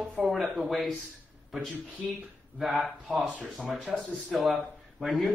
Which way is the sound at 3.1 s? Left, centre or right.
Centre.